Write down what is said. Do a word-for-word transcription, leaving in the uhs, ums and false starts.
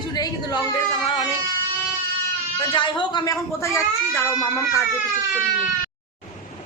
কিছু নেই, কিন্তু লং ড্রেস আমার অনেক। তো যাই হোক, আমি এখন কোথায় যাচ্ছি দাঁড়াও, মামাম কাজে কিছু করিনি।